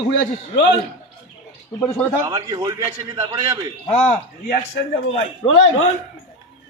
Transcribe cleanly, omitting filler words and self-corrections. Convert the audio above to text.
ঘুরে আছিস। রোল। তুই সরে থাক। আবার কি হোল্ড রিঅ্যাকশন নিয়ে তারপরে যাবে? হ্যাঁ। রিঅ্যাকশন যাবো ভাই। রোলিং। রোল।